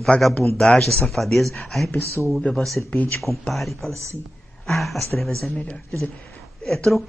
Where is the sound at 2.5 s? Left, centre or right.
Centre.